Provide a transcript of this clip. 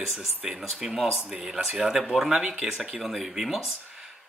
Nos fuimos de la ciudad de Burnaby, que es aquí donde vivimos.